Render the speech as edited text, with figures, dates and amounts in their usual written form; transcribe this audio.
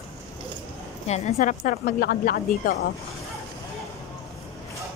Yan, ang sarap-sarap maglakad-lakad dito, oh.